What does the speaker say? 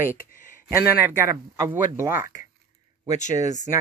And then I've got a wood block, which is not